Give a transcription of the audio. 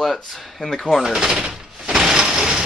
In the corners.